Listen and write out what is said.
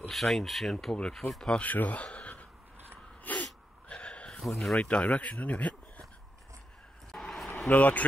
Sign saying public footpath, so we're in the right direction anyway. Another